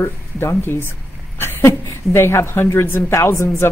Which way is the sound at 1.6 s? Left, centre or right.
Left.